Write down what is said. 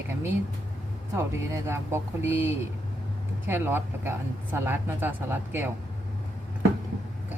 ก็มี เท่าที่นะจ๊ะบรอกโคลี แครอทแล้วก็อันสลัดนะจ๊ะสลัดแก้ว ก็